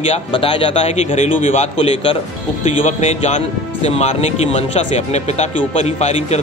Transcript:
गया। बताया जाता है कि घरेलू विवाद को लेकर उक्त युवक ने जान से मारने की मंशा से अपने पिता के ऊपर ही फायरिंग कर।